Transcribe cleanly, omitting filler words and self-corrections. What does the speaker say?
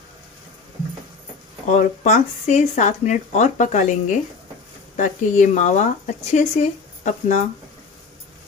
और 5 से 7 मिनट और पका लेंगे ताकि ये मावा अच्छे से अपना।